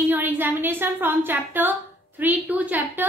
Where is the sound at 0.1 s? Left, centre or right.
Centre.